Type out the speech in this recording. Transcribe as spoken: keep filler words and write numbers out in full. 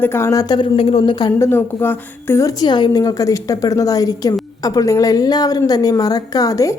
അത് കാണാത്തവരുണ്ടെങ്കിൽ ഒന്ന് കണ്ടു നോക്കുക. തീർച്ചയായും നിങ്ങൾക്കത് ഇഷ്ടപ്പെടുന്നതായിരിക്കും. അപ്പോൾ നിങ്ങളെല്ലാവരും തന്നെ മറക്കാതെ.